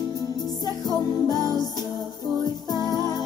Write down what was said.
Sẽ không bao giờ phôi pha.